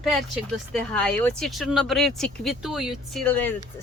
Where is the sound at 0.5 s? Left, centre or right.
Centre.